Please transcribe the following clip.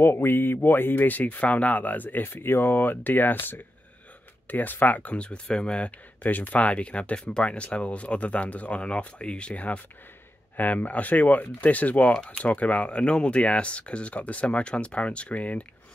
What he basically found out that is if your DSFat comes with firmware version 5, you can have different brightness levels other than just on and off that you usually have. I'll show you what this is what I'm talking about. A normal DS, because it's got the semi-transparent screen.